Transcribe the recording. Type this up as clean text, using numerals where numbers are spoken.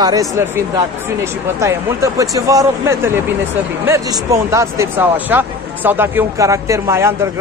Wrestler fiind acțiune și bătaie multă, pe ceva rock metal e bine să vii. Merge și pe un dubstep sau așa, sau dacă e un caracter mai underground.